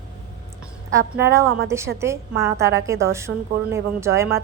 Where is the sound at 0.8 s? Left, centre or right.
Centre.